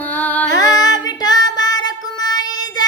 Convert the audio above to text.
Vithoba Rakhumai.